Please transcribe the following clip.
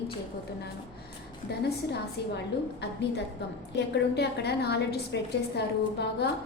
చేయబోతున్నాను. ధనుస్సు రాశి వాళ్ళు అగ్నితత్వం. ఎక్కడుంటే అక్కడ నాలెడ్జ్ స్ప్రెడ్ చేస్తారు, బాగా.